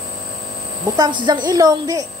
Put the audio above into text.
Butang siyang ilong di.